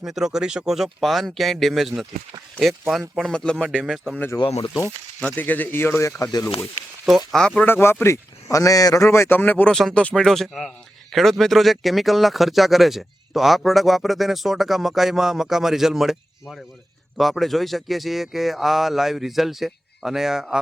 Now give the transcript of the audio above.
મિત્રો કરી શકો છો, પાન ક્યાંય ડેમેજ નથી. એક પાન પણ મતલબમાં ડેમેજ તમને જોવા મળતું નથી કે જે ઈયળો એ ખાધેલું હોય. તો આ પ્રોડક્ટ વાપરી અને રાઠોડભાઈ, તમને પૂરો સંતોષ મળ્યો છે? હા. ખેડૂત મિત્રો જે કેમિકલના ખર્ચા કરે છે, તો આ પ્રોડક્ટ વાપરે તો એને 100% મકાઈમાં, મકામાં રિઝલ્ટ મળે? મળે, મળે. તો આપણે જોઈ શકીએ છીએ કે આ લાઈવ રિઝલ્ટ છે અને આ.